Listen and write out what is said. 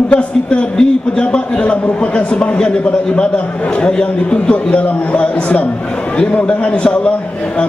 Tugas kita di pejabat adalah merupakan sebahagian daripada ibadah yang dituntut di dalam Islam. Jadi mudah-mudahan insya-Allah.